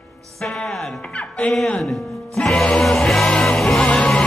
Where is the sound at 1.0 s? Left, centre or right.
Centre.